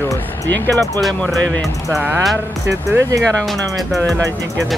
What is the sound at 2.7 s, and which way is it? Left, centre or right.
Speech, right.